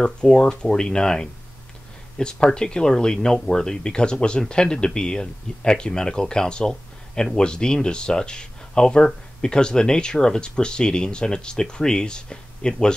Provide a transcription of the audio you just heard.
449. It's particularly noteworthy because it was intended to be an ecumenical council, and it was deemed as such. However, because of the nature of its proceedings and its decrees, it was